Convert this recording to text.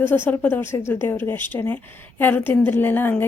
So ಸ್ವಲ್ಪ ತೋರಿಸಿದ್ದು ದೇವ್ರಿಗೆ ಅಷ್ಟೇ, ಯಾರೂ ತಿಂದಿರಲಿಲ್ಲ. ಹಂಗಾಗಿ.